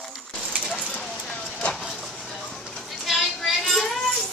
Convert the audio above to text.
Italian Greyhound? Yes.